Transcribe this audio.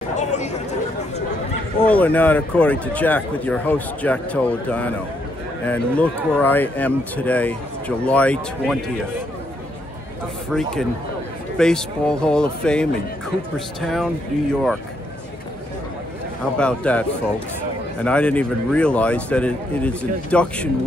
All or Not According to Jack with your host, Jack Toledano. And look where I am today, July 20th. The freaking Baseball Hall of Fame in Cooperstown, New York. How about that, folks? And I didn't even realize that it is induction.